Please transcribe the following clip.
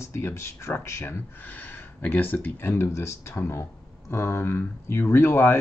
The obstruction, I guess, at the end of this tunnel. You realize.